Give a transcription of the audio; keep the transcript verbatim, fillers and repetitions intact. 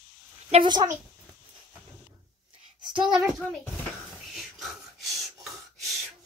Never saw me. Still never saw me.